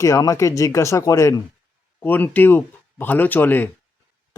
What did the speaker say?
আমাকে জিজ্ঞাসা করেন কোন টিউব ভালো চলে।